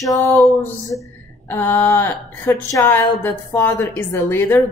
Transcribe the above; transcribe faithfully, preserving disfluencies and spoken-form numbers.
Shows uh, her child that father is a leader.